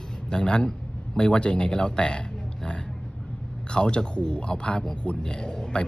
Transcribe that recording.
ดังนั้นไม่ว่าจะยังไงก็แล้วแต่นะ เขาจะขู่เอาภาพของคุณเนี่ยไป